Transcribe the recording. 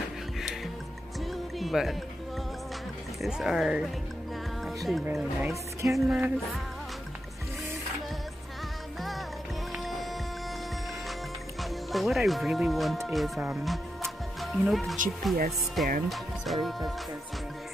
But these are actually really nice cameras. But what I really want is, you know, the GPS stand. Sorry, you guys can't see.